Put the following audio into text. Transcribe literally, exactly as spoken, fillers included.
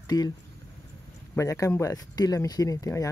Steel. Banyakkan buat steel lah mesin ni. Tengok yang.